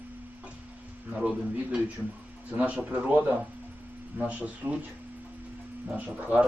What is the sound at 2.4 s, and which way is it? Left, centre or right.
Speech, right.